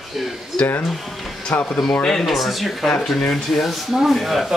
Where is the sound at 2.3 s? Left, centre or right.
Centre.